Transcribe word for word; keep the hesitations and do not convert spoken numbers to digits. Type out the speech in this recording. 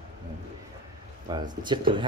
Và chiếc thứ hai.